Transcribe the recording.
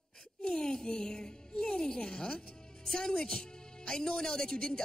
There, there. Let it out. Huh? Sandwich! I know now that you didn't.